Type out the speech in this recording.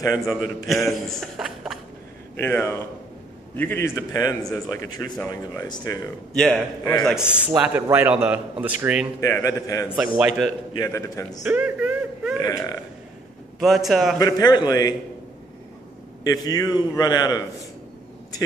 Depends on the depends. You know, you could use depends as like a truth-telling device too. Yeah, I would like slap it right on the screen. Yeah, that depends. It's like wipe it. Yeah, that depends. Yeah. But apparently, if you run out of